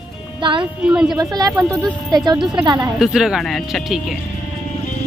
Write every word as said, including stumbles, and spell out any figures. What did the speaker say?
Dance म्हणजे बसवला आहे, पण तो दुस त्याच्यावर दुसरं गाणं आहे. दुसरं गाणं आहे. अच्छा, ठीक आहे.